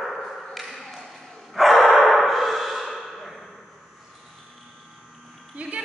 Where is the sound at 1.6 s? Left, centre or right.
Centre.